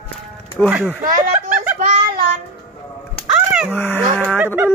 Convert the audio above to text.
Waduh. Meletus balon. Wah, teman-teman.